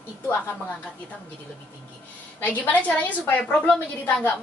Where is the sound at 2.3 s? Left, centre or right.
Left.